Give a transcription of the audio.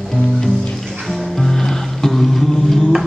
Ooh.